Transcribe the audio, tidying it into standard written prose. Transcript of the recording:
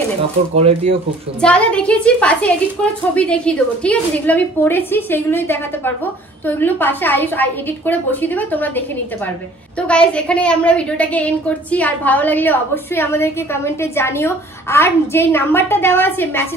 কাপড় কোয়ালিটিও খুব সুন্দর। যা যা দেখিয়েছি পাশে এডিট করে ছবি দেখিয়ে দেবো, ঠিক আছে? যেগুলো আমি পরেছি সেগুলোই দেখাতে পারবো, তো ওইগুলো পাশে আয়ুষ এডিট করে বসিয়ে দেবে, তোমরা দেখে নিতে পারবে। তো গাইজ এখানে আমরা ভিডিওটাকে এন্ড করছি। আর ভালো লাগলে অবশ্যই আমাদেরকে কমেন্টে জানিও। আর যেই নাম্বারটা দেওয়া আছে মেসেজ।